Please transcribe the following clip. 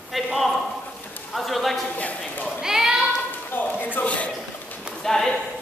Hey, Palmer, how's your election campaign going? Mail? Oh, it's okay. Is that it?